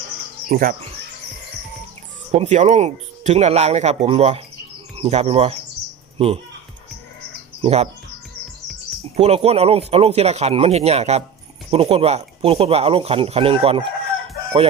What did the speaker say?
นี่ครับ ผมเสียวลงถึงด้านล่างเลยครับ ผมบ่ นี่ครับเป็นบ่ นี่ นี่ครับ ผู้ลางคนเอาลงทีละขันมันเฮ็ดยากครับผู้ลางคนว่าเอาลงขันหนึ่งก่อน ก็